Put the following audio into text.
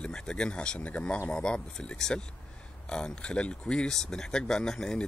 اللي محتاجينها عشان نجمعها مع بعض في ال Excel عن خلال ال queries. بنحتاج بقى ان إحنا إيه؟